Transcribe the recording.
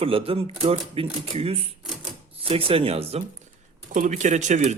Fırladım. 4280 yazdım. Kolu bir kere çevirdim.